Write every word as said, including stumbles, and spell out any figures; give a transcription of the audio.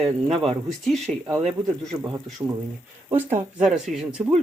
Навар густіший, але буде дуже багато шумовині. Ось так. Зараз ріжемо цибульку.